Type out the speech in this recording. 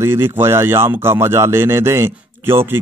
शारीरिक व्यायाम का मजा लेने दें, क्योंकि।